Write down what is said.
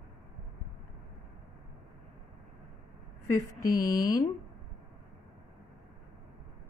15.